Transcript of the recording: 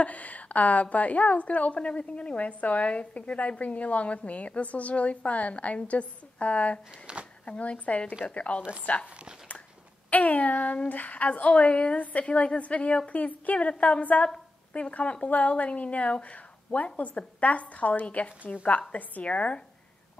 But yeah, I was going to open everything anyway, so I figured I'd bring you along with me. This was really fun. I'm really excited to go through all this stuff. And as always, if you like this video, please give it a thumbs up. Leave a comment below letting me know what was the best holiday gift you got this year.